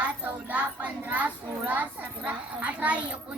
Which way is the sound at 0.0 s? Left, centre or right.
Centre.